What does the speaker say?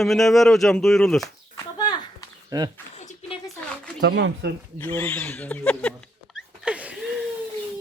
Münevver hocam duyurulur. Baba. Heh. Azıcık bir nefes alalım. Dur. Tamam, sen yoruldun, ben yoruldum.